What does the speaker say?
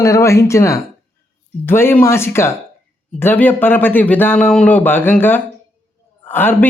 నిర్వహించిన ద్వైమాసిక ద్రవ్య పరపతి విధానంలో భాగంగా ఆర్బీఐ.